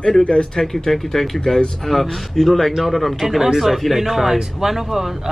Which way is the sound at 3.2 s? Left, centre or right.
Centre.